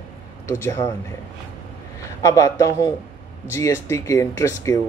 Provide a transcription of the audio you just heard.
तो जहान है। अब आता हूँ जीएसटी के इंटरेस्ट के।